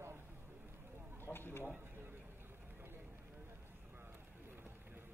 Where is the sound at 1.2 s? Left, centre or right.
Left.